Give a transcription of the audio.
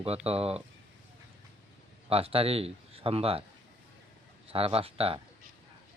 গত 5 তারিখ সোমবার 5:30।